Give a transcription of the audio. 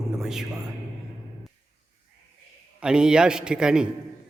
नमः शिवाय. आणि याच ठिकाणी.